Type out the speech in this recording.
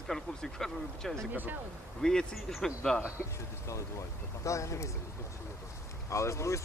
Кажу, хлопці, кажу, вибачаюся, кажу, ви є ці? Да. Що дістали два. Так, я на місці. Але з другої.